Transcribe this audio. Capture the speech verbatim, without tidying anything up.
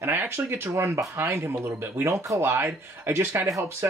And I actually get to run behind him a little bit. We don't collide. I just kind of help set